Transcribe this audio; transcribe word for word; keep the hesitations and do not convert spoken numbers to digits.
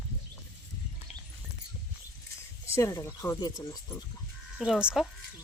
शरडाला खाऊ द्यायचं नसतं बरं का. जवस का?